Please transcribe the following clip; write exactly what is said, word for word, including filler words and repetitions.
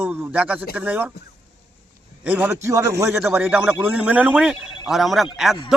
দেখা সাক্ষাৎ নেই ওর। এইভাবে কীভাবে হয়ে যেতে পারে, এটা আমরা কোনোদিন মেনে নেবো নি। আর আমরা একদম।